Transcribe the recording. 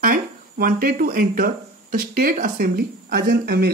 And wanted to enter the state assembly as an MLA.